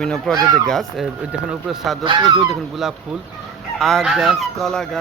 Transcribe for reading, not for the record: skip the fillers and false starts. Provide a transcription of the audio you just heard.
বিভিন্ন প্রজাতির গাছ। দেখেন উপরে ছাদ প্রচুর, দেখুন গোলাপ ফুল, আখ গাছ, কলা গাছ।